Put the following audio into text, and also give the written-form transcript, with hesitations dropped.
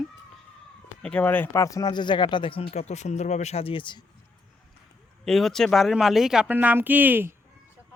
একেবারে প্রার্থনার যে জায়গাটা দেখুন কত সুন্দরভাবে সাজিয়েছে। এই হচ্ছে বাড়ির মালিক। আপনার নাম কি?